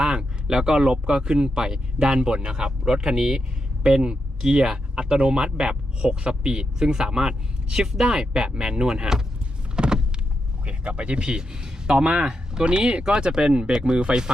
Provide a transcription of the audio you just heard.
ล่าง แล้วก็ลบก็ขึ้นไปด้านบนนะครับ รถคันนี้เป็นเกียร์อัตโนมัติแบบ 6 speed ซึ่งสามารถ shift ได้แบบ manual ฮะ โอเค กลับไปที่ P ต่อมาตัวนี้ก็จะเป็นเบรกมือไฟฟ้า